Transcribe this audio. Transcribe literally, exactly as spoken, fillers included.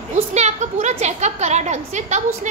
उसने आपका पूरा चेकअप करा ढंग से, तब उसने।